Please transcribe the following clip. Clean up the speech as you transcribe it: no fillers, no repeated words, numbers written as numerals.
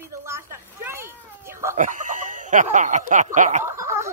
Be the last up straight.